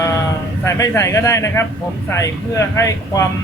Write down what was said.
ใส่ไม่ใส่ก็ได้นะครับ ผมใส่เพื่อให้ความ